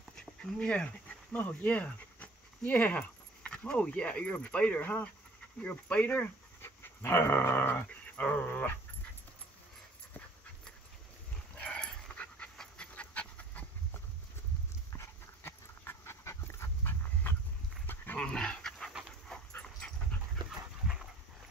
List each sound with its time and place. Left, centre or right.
0.1 s a sound: centre
1.4 s speech: left
6.6 s dog: left
7.9 s a sound: left
11.5 s dog: centre
14.9 s dog: left
17.3 s a sound: left
17.8 s dog: left
18.2 s dog: centre
20.4 s dog: centre